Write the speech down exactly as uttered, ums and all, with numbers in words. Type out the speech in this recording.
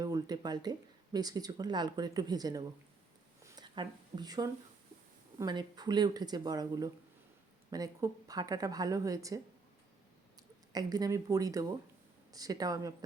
উল্টে পাল্টে বেশ কিছুক্ষণ লাল করে একটু ভেজে নেব। আর ভীষণ মানে ফুলে উঠেছে বড়াগুলো, মানে খুব ফাটাটা ভালো হয়েছে। একদিন আমি বড়ি দেবো, সেটাও আমি আপনাদের।